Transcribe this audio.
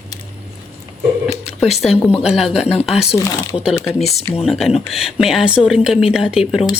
First time ko mag-alaga ng aso na ako talaga mismo nag ano. May aso rin kami dati pero